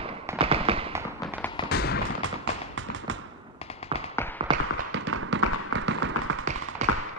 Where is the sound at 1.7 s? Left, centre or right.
Left.